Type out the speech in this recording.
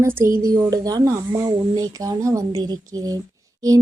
செய்தியோடுதான் அம்மா உன்னைக் காண வந்திருக்கிறேன். என்.